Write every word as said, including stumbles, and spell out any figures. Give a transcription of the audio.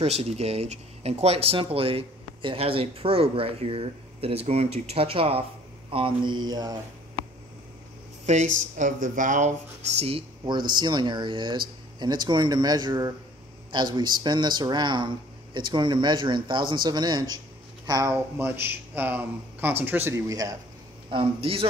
Gauge, and quite simply, it has a probe right here that is going to touch off on the uh, face of the valve seat where the sealing area is, and it's going to measure, as we spin this around, it's going to measure in thousandths of an inch how much um, concentricity we have. Um, these are